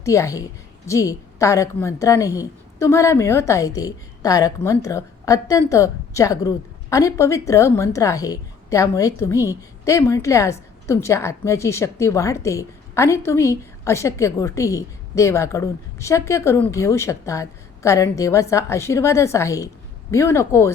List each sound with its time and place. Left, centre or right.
0.0 s a woman's voice: centre